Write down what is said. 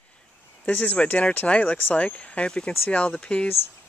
This is what dinner tonight looks like. I hope you can see all the peas.